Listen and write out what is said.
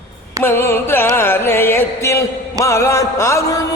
மந்திராலயத்தில் மகான் அருள்.